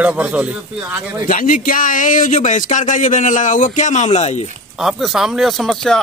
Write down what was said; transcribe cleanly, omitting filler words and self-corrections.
परसौली। जान जी, क्या है ये जो बहिष्कार का ये बैनर लगा हुआ, क्या मामला है ये? आपके सामने यह समस्या।